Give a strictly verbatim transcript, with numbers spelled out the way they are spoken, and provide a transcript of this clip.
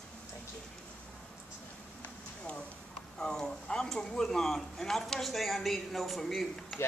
Thank you. Uh, uh, I'm from Woodlawn, and I first thing I need to know from you.